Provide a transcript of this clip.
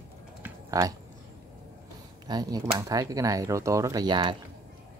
Rồi. Đấy, như các bạn thấy cái này roto rất là dài.